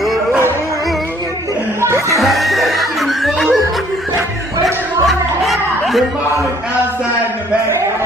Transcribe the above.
The mom is outside in the back.